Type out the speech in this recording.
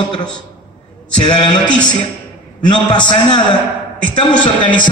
Se da la noticia, no pasa nada, estamos organizando.